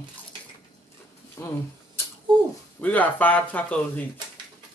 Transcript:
Ooh, we got 5 tacos each.